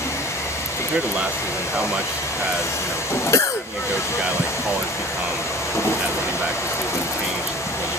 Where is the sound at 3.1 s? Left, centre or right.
Left.